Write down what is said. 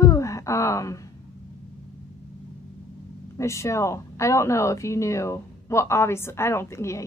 Michelle, I don't know if you knew. Well, obviously, I don't think, yeah,